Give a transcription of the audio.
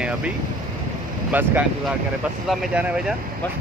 अभी बस का इंतज़ार करें। बस में जाना है भाईजान? बस।